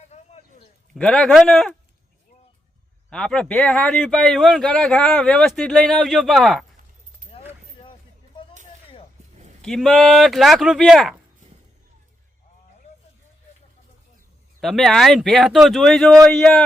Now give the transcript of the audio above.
ગરાગ હે ને? આપણે બે હારી પાઈ હોય ને, ગરાગ હારા વ્યવસ્થિત લઈને આવજો પાહા. કિંમત લાખ રૂપિયા. તમે આઈને ભે તો જોઈ જવો યાર.